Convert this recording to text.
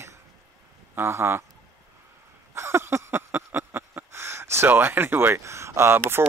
Uh-huh. So anyway, before